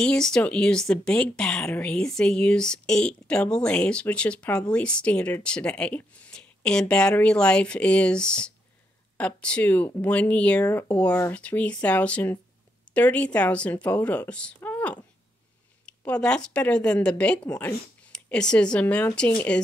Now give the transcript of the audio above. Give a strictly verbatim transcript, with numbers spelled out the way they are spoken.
These don't use the big batteries. They use eight double A's, which is probably standard today. And battery life is up to one year or three thousand, thirty thousand photos. Oh, well, that's better than the big one. It says the mounting is